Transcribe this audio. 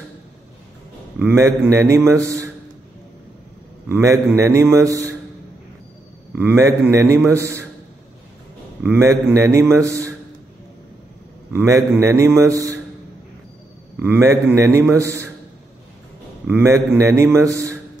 Magnanimous, magnanimous, magnanimous, magnanimous, magnanimous, magnanimous, magnanimous.